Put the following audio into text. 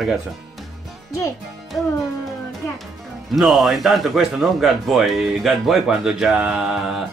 Ragazzo? Gat Boy. No, intanto questo non Gat Boy. Gat Boy quando già.